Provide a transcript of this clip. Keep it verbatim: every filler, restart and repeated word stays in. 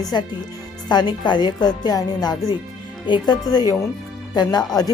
साठी स्थानिक कार्यकर्ते आणि नागरिक एकत्र येऊन त्यांना अधिक.